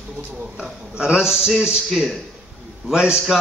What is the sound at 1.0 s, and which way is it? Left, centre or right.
Speech, centre.